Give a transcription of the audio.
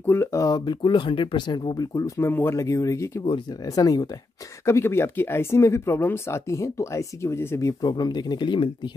बिल्कुल 100% वो बिल्कुल उसमें मोहर लगी हुई रहेगी कि वो ओरिजिनल है, ऐसा नहीं होता है। कभी कभी आपकी आईसी में भी प्रॉब्लम्स आती हैं तो आईसी की वजह से भी ये प्रॉब्लम देखने के लिए मिलती है।